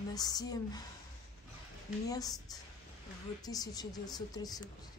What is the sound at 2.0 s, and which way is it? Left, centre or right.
A woman's voice, centre.